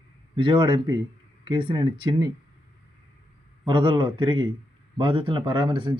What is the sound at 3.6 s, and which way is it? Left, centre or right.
Speech, right.